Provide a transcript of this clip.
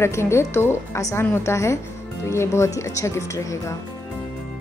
रखेंगे तो आसान होता है। तो ये बहुत ही अच्छा गिफ्ट रहेगा।